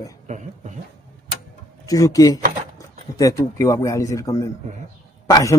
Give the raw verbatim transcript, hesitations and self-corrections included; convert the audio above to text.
Toujou ke tèt ou ke w ap reyalize l kanmenm. Pa janm.